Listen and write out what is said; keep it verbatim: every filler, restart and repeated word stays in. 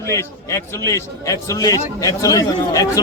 একচল্লিশ একচল্লিশ একচল্লিশ একচল্লিশ।